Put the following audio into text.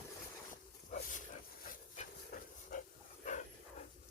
(no speech)